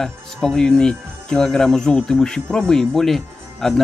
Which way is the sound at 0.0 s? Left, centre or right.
Centre.